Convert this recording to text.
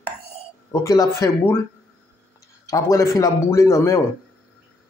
Ok, l ap fè boul. Aprè lè fin l ap boule nan men w.